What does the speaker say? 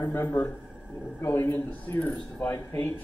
I remember going into Sears to buy paint.